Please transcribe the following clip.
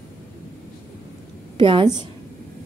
प्याज।